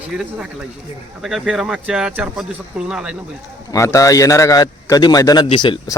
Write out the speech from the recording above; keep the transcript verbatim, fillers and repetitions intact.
शिरच झाकलाय. आता काय फेरा मागच्या चार पाच दिवसात पळून आलाय ना बैल. मग आता येणाऱ्या काळात कधी मैदानात दिसेल?